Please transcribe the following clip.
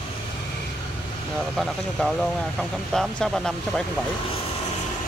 Rồi bà con nào có nhu cầu luôn 088 635 6707.